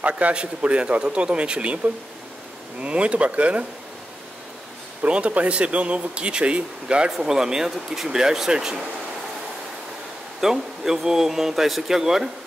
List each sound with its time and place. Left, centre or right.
0.2 s speech: right
2.8 s speech: right
5.0 s speech: right
10.4 s speech: centre